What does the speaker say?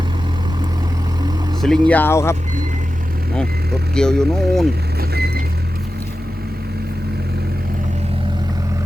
สลิงยาวครับ รถเกี่ยวอยู่นู่น